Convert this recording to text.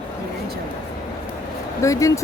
ইনশাল্লাহ। 2 দিন।